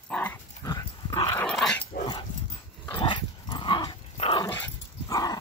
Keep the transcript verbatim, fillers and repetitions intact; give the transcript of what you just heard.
(no speech)